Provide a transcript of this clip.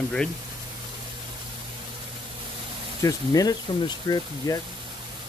Just minutes from the Strip, yet.